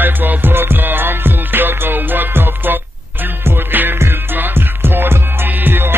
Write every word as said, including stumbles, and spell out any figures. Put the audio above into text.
Type of booker, I'm so sucker, what the fuck you put in this blunt? Pour the feel.